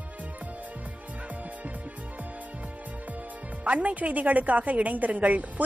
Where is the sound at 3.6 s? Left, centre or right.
Right.